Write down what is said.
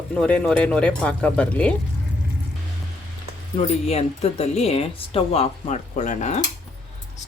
ನೊರೆ ನೊರೆ ನೊರೆ ಪಾಕ ಬರಲಿ. ನೋಡಿ, ಈ ಹಂತದಲ್ಲಿ ಸ್ಟವ್ ಆಫ್ ಮಾಡ್ಕೊಳ್ಳೋಣ.